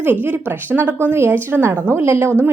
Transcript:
വലിയൊരു പ്രശ്നം നടക്കുമെന്ന് വിചാരിച്ചിട്ട് നടന്നുമില്ലല്ലോ, ഒന്നും.